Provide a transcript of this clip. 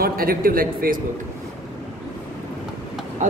Not addictive like Facebook.